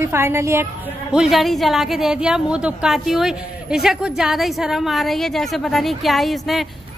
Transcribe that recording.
Finally एक फुलझड़ी जला के दे दिया, मुंह दुबकाती हुई। इसे कुछ ज्यादा ही शर्म आ रही है, जैसे पता नहीं क्या ही इसने।